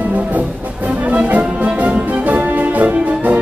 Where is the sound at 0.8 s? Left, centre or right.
Right.